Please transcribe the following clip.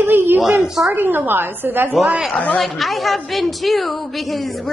Lately, you've been farting a lot, so that's why. Well, like, I have been too, because